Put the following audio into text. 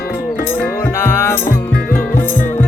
না বন্ধু।